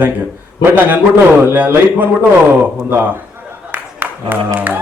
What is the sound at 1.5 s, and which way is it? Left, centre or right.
Speech, right.